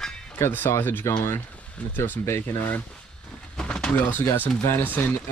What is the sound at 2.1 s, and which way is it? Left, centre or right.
Speech, left.